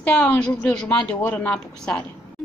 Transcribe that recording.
Stea în jur de o jumătate de oră în apă cu sare.